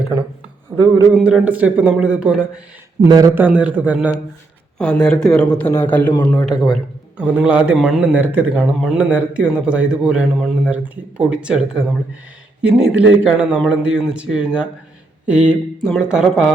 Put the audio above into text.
എടുക്കണം. അത് ഒരു 1-2 സ്റ്റെപ്പ് നമ്മളിതുപോലെ നിരത്താൻ നേരത്ത് തന്നെ ആ നിരത്തി വരുമ്പോൾ തന്നെ ആ കല്ലും മണ്ണുമായിട്ടൊക്കെ വരും. അപ്പോൾ നിങ്ങൾ ആദ്യം മണ്ണ് നിരത്തിയത് കാണാം. മണ്ണ് നിരത്തി വന്നപ്പോൾ ഇതുപോലെയാണ് മണ്ണ് നിരത്തി പൊടിച്ചെടുത്തത് നമ്മൾ. ഇനി ഇതിലേക്കാണ് നമ്മൾ എന്ത് ചെയ്യുമെന്ന് വെച്ച് കഴിഞ്ഞാൽ ഈ നമ്മൾ തറ.